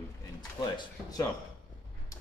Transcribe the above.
Into place. So.